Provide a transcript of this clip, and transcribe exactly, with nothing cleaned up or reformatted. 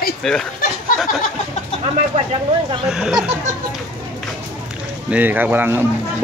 นี่ เอามากว่าจังนู้นกับ นี่ครับกำลัง